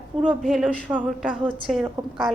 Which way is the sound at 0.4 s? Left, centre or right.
Centre.